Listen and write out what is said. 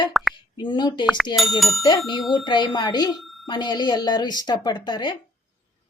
ಇನ್ನೂ ಟೇಸ್ಟಿಯಾಗಿರುತ್ತೆ. ನೀವು ಟ್ರೈ ಮಾಡಿ, ಮನೆಯಲ್ಲಿ ಎಲ್ಲರೂ ಇಷ್ಟಪಡ್ತಾರೆ.